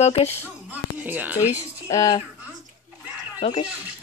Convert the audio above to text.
Focus. Hang on. Please. Focus.